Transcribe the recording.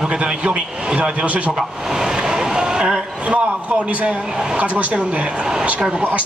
向けての意気込みいただいてよろしいでしょうか。今ここ2戦勝ち越してるんで、しっかりここ明日。